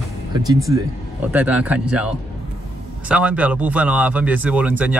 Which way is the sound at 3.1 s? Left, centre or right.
Centre.